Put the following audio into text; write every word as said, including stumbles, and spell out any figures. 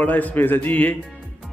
बड़ा स्पेस है जी ये।